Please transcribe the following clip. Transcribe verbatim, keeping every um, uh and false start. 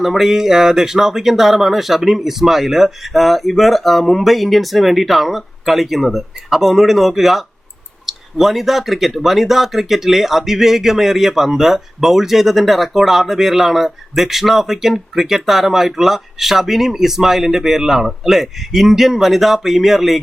നമ്മുടെ ഈ ആ, ദക്ഷിണാഫ്രിക്കൻ താരമാണ് ഷബ്നിം ഇസ്മായിൽ. ആ, ഇവർ ആ, മുംബൈ ഇന്ത്യൻസിന് വേണ്ടിയിട്ടാണ് കളിക്കുന്നത്. അപ്പോൾ ഒന്നുകൂടി നോക്കുക. വനിതാ ക്രിക്കറ്റ് വനിതാ ക്രിക്കറ്റിലെ അതിവേഗമേറിയ പന്ത് ബൗൾ ചെയ്തതിന്റെ റെക്കോർഡ് ആരുടെ പേരിലാണ്? ദക്ഷിണാഫ്രിക്കൻ ക്രിക്കറ്റ് താരമായിട്ടുള്ള ഷബിനിം ഇസ്മായിലിന്റെ പേരിലാണ്, അല്ലെ? ഇന്ത്യൻ വനിതാ പ്രീമിയർ ലീഗ്.